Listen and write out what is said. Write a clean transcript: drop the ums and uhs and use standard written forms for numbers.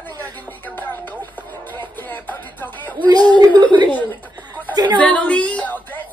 Zenoly.